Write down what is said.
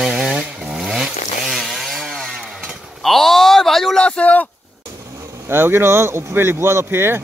아, 많이 올라왔어요. 자, 여기는 오프밸리 무한 uphill.